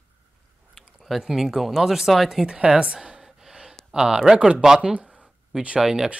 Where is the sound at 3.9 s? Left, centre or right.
Centre.